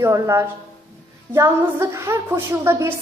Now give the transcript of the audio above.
Diyorlar. Yalnızlık her koşulda bir.